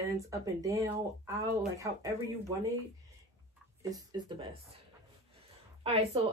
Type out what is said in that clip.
Ends up and down, out, like however you want it, is the best. All right, so